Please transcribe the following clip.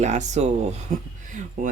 Glass.